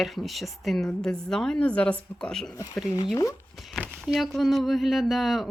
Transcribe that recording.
Верхню частину дизайну. Зараз покажу на прев'ю, як воно виглядає.